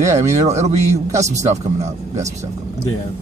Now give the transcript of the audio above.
Yeah, I mean, it'll be, we got some stuff coming up. We got some stuff coming up. Yeah.